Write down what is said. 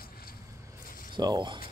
So.